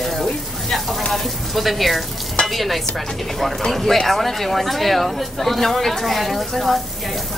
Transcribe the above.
Yeah, well then here, I'll be a nice friend and give you watermelon. Wait, I want to do one too. No one gets my hair looks like that.